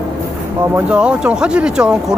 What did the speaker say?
먼저 좀 화질이 좀 고르.